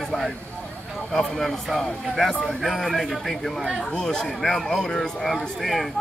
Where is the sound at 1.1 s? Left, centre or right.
Centre.